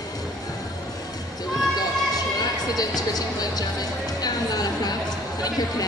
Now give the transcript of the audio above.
So we have got Accident for Team Jamming and Lara Kraft. I think you're correct.